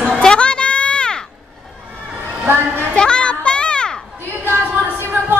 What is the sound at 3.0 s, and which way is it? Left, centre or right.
Children playing, centre.